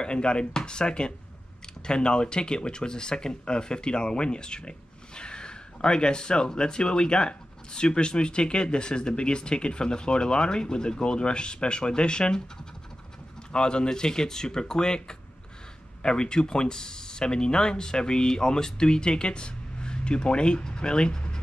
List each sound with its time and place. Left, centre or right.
0.0 s speech: left
13.5 s speech: left